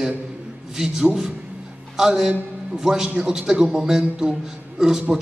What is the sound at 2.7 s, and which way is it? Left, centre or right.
A man's voice, centre.